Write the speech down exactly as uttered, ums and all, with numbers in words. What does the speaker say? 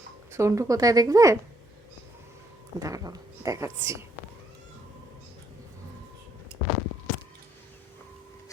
সন্টু কোথায় দেখবে? দাঁড়াও দেখাচ্ছি।